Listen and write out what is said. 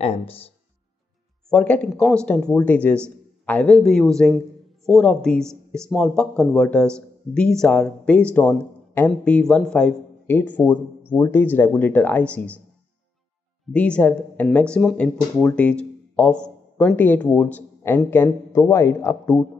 amps. For getting constant voltages, I will be using 4 of these small buck converters. These are based on MP1584 voltage regulator ICs. These have a maximum input voltage of 28 volts and can provide up to